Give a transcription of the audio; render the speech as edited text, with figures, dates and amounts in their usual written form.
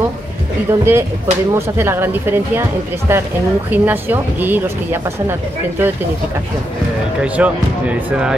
Y donde podemos hacer la gran diferencia entre estar en un gimnasio y los que ya pasan al centro de tecnificación. Kaixo, nire izena.